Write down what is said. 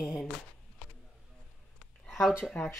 In how to actually.